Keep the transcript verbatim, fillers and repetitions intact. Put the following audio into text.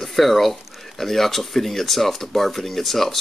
The ferrule and the actual fitting itself, the barb fitting itself.